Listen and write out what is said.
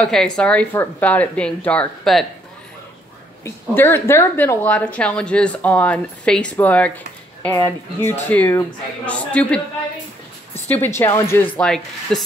Okay, sorry for about it being dark, but there have been a lot of challenges on Facebook and YouTube. Stupid, stupid challenges like the